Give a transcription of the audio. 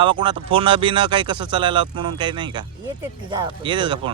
गावाकडून आता फोन बिन काही कसं चालायला म्हणून काही नाही का? येतात की गावाकडून. येतात का फोन?